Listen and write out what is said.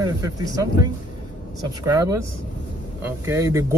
150 something subscribers. Okay, the